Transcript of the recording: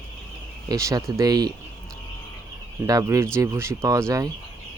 এর সাথে দেই ডাবরির যে ভুসি পাওয়া যায়।